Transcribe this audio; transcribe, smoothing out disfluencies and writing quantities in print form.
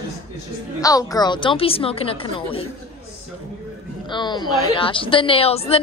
Oh, girl, don't be smoking a cannoli. Oh my gosh. The nails.